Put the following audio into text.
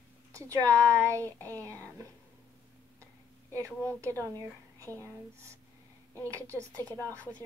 To dry, and it won't get on your hands, and you could just take it off with your